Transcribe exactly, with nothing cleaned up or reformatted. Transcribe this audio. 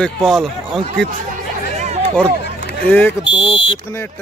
पाल अंकित और एक दो कितने।